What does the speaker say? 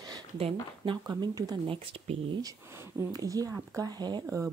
Then now coming to the next page, ये आपका है।